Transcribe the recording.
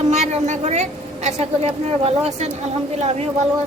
মায়ের রান্নাঘরে। আশা করি আপনারা ভালো আছেন। আলহামদুলিল্লাহ আমিও ভালো।